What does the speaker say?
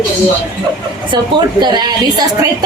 Support करा आणि subscribe.